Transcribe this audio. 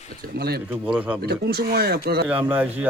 আচ্ছা, মানে এটুকু ভরসা। এটা কোন সময় আপনারা? আমরা আইছি।